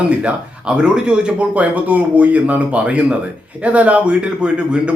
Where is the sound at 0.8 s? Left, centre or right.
Centre.